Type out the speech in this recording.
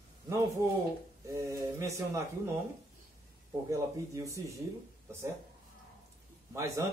Não vou mencionar aqui o nome, porque ela pediu sigilo, tá certo? Mas antes.